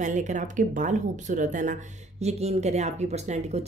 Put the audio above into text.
लेकर आपके बाल खूबसूरत है ना, यकीन करें आपकी पर्सनैलिटी को।